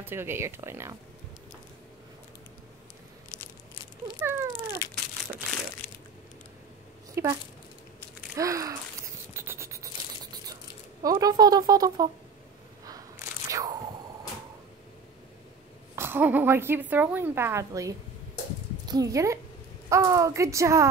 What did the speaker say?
To go get your toy now. So cute. Kiba. Oh, don't fall, don't fall, don't fall. Oh, I keep throwing badly. Can you get it? Oh, good job.